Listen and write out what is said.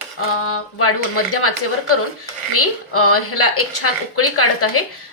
वाढवून मध्यम आचेवर करून मी ह्याला एक छान उकळी काढत आहे.